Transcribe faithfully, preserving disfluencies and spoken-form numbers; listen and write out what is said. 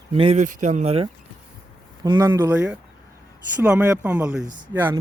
Meyve fidanları. Bundan dolayı sulama yapmamalıyız. Yani.